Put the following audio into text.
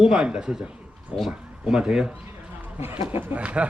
5만입니다. 세장. 5만. 5만 돼요?